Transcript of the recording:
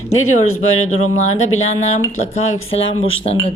Ne diyoruz böyle durumlarda? Bilenler mutlaka yükselen burçlarını da